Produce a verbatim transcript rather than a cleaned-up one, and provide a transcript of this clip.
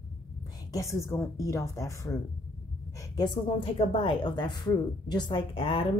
Guess who's gonna eat off that fruit? Guess who's gonna take a bite of that fruit? Just like Adam.